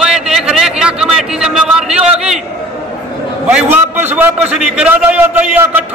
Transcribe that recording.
कोई देख रेख या कमेटी जिम्मेवार नहीं होगी। भाई वापस वापस नहीं करा था यो दैया।